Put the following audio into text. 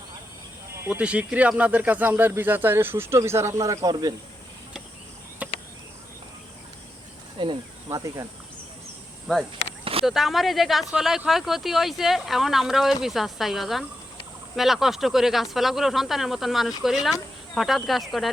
অতি শীঘ্রই আপনাদের কাছে আমরা এর বিচার চাই, এর সুষ্ঠু বিচার আপনারা করবেন। এই নেন মাটি খান ভাই। তো তা আমার এই যে গাছপালায় ক্ষয়ক্ষতি হয়েছে, এখন আমরাও এর বিচার চাই বাজান। মেলা কষ্ট করে গাছপালাগুলো সন্তানের মতন মানুষ করিলাম, হঠাৎ গাছ কটা।